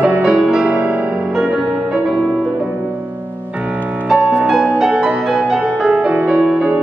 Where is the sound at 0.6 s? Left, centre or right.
Right.